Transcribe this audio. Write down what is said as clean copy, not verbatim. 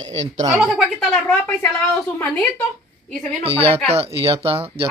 Entrando. Solo se fue a quitar la ropa y se ha lavado sus manitos y se vino para acá. Y ya está.